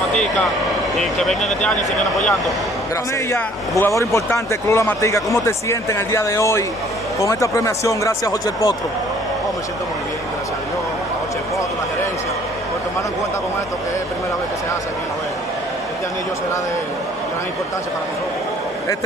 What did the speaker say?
Matica, y que vengan este año y sigan apoyando. Gracias. Con ella, jugador importante, Club La Matica, ¿cómo te sientes en el día de hoy con esta premiación gracias a Jochy El Potro? Oh, me siento muy bien, gracias a Dios, a Jochy El Potro, la gerencia, por tomar en cuenta con esto, que es la primera vez que se hace aquí en La Vega. Este anillo será de gran importancia para nosotros. Este